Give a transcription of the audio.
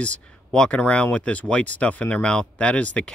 Walking around with this white stuff in their mouth, that is the